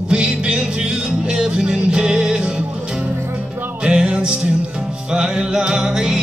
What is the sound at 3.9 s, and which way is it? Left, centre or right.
Music, centre.